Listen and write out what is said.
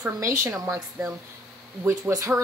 Information amongst them, which was her.